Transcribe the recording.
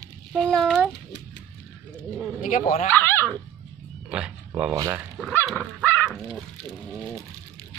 Mình nói. Đi cái vỏ ra. Này, bỏ vỏ ra.